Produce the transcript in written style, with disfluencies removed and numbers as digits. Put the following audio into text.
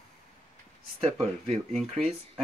Stepper will increase.